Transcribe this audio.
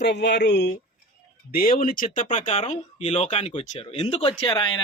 ప్రభువారు దేవుని చిత్త ప్రకారం ఈ లోకానికి వచ్చారు. ఎందుకు వచ్చారు ఆయన?